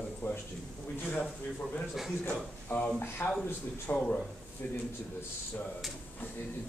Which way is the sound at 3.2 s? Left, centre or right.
Left.